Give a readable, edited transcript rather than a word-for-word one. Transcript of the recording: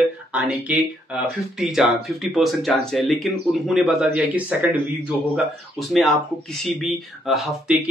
आने के 50% चांस है। लेकिन उन्होंने बता दिया कि सेकंड वीक जो होगा उसमें आपको किसी भी हफ्ते के।